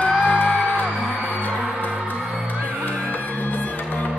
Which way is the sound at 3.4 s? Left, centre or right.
Left.